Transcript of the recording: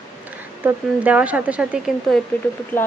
তো দেওয়ার সাথে সাথে কিন্তু এপিট ওপিট লাল।